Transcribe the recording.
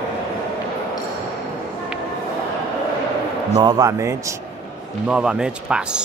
Novamente passou.